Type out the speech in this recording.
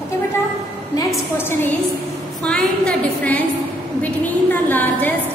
Okay beta, next question is find the difference between the largest.